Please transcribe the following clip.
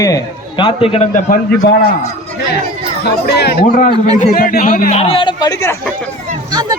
காத்து கிடந்த பஞ்சு பாலா மூன்றாவது பரிசை தட்டி சென்றுள்ளார். படுக்கிறேன்.